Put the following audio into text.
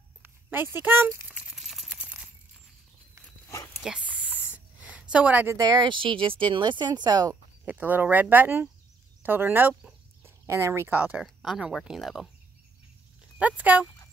Mayci, come. Yes. So what I did there is she just didn't listen, so hit the little red button, told her nope, and then recalled her on her working level. Let's go.